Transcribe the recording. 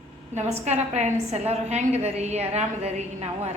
ನಮಸ್ಕಾರ ಫ್ರೆಂಡ್ಸ್, ಎಲ್ಲರೂ ಹೆಂಗಿದರಿ? ಆರಾಮದರಿ? ನಾವು.